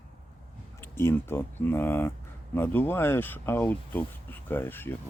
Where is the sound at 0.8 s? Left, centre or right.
Centre.